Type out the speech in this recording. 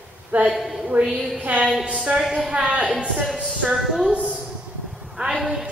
But where you can start to have, instead of circles, I would